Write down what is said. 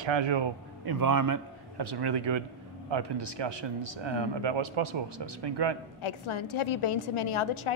Casual environment, have some really good open discussions about what's possible. So it's been great. Excellent. Have you been to many other trade